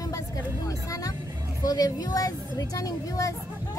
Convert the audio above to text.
Members, karibuni sana. For the viewers, returning viewers.